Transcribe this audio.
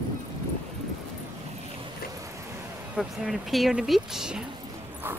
Bob's having a pee on the beach.